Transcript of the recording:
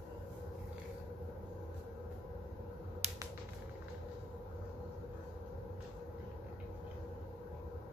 (no speech)